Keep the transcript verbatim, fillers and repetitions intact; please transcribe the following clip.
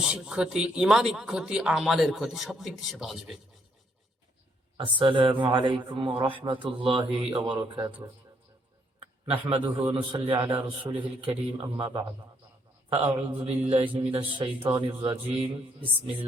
ক্ষতি, ইমানিক ক্ষতি, আমালের ক্ষতি, সব দিক থেকে সে বাঁচবে। আসসালামু আলাইকুম ওয়া রাহমাতুল্লাহি ওয়া বারাকাতুহু। নাহমাদুহু ওয়া নুসাল্লি আলা রাসূলিহিল কারীম, আম্মা বা'দ। ফাআউযু বিল্লাহি মিনাশ শাইতানির রাজীম। বিসমিল্লাহির।